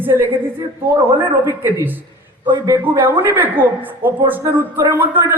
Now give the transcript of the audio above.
লিখে দিছে তোর হলে রফিককে দিস। তো ওই বেকুব এমনই বেকুব, ও প্রশ্নের উত্তরের মধ্যে ওইটা।